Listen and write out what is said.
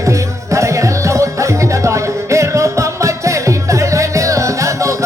ಧರೆಯೆಲ್ಲ ಉದ್ಧರಿಸಿದ ತಾಯಿ ನಿರುಪಮ ಚರಿತಳೆ ನಿನ್ನನು.